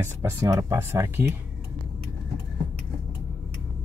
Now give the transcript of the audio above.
Pra senhora passar aqui.